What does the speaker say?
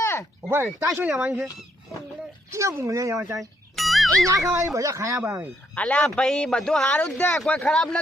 ભાઈ, ત્યાં શું લેવાની છે? ક્યાં ભૂંગળી લેવા ચાય? એ ના ખવાય, બધા ખાયા બનાવી. અલ્યા ભાઈ, બધું સારું જ છે, કોઈ ખરાબ.